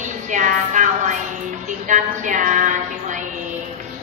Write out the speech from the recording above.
社教欢迎，真感谢，真欢迎。